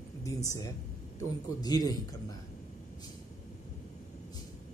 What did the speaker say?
दिन से है, तो उनको धीरे ही करना है।